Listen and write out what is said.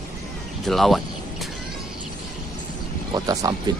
Jelawat, Kota Sampit.